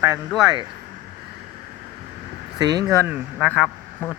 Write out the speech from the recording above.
แต่งด้วย สีเงินนะครับ